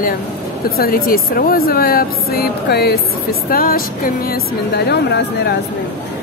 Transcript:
Тут, смотрите, есть с розовой обсыпкой, с фисташками, с миндалем, разные-разные.